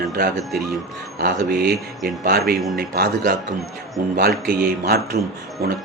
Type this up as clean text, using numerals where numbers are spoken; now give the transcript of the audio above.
நன்றாக தெரியும். ஆகவே என் பார்வை உன்னை பாதுகாக்கும், உன் வாழ்க்கையை மாற்றும், உனக்கு.